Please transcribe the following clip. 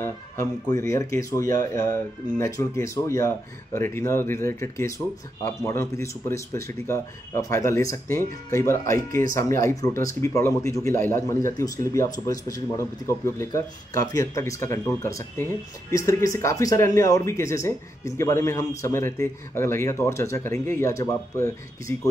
हम कोई rare case हो या नेचुरल केस हो या retina related case हो, आप modern homeopathy super speciality का फ़ायदा ले सकते हैं। कई बार आई के सामने आई फ्लोटर्स की भी प्रॉब्लम होती है जो कि लाइलाज मानी जाती है, उसके लिए भी आप super speciality modern homeopathy का उपयोग लेकर काफ़ी हद तक इसका कंट्रोल कर सकते हैं। इस तरीके से काफ़ी सारे अन्य और भी केसेस हैं जिनके बारे में हम समय रहते अगर लगेगा तो और चर्चा करेंगे, या जब आप किसी कोई।